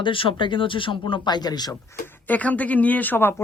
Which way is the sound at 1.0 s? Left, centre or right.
Left.